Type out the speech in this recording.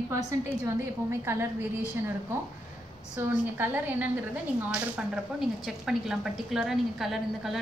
Percentage வந்து எப்போவுமே colour variation இருக்கும். ஸோ நீங்கள் கலர் என்னங்கிறத நீங்கள் ஆர்டர் பண்ணுறப்போ நீங்கள் செக் பண்ணிக்கலாம். பர்டிகுலராக நீங்கள் கலர் இந்த கலர்.